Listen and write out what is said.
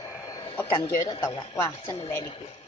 我感覺得到啦，哇，真係 very good。